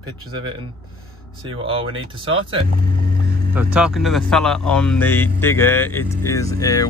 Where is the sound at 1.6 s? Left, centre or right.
Centre.